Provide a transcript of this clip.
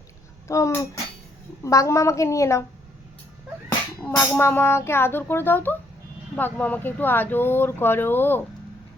তো বাঘ মামাকে নিয়ে নাও, বাঘ মামাকে আদর করে দাও তো, বাঘ মামাকে একটু আদর করো।